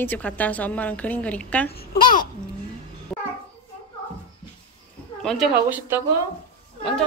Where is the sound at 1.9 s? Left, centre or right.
Left.